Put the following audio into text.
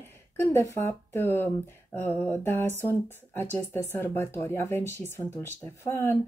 Când de fapt, da, sunt aceste sărbători. Avem și Sfântul Ștefan.